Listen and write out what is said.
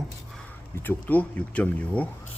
이쪽도 6.6.